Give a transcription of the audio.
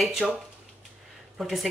Hecho, porque sé